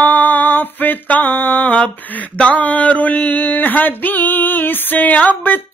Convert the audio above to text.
आफ़ताब दारुल हदीस अब।